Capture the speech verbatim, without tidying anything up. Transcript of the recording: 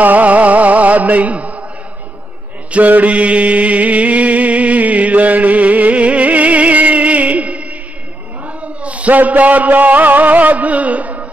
नहीं चढ़ी रहनी सदा राग।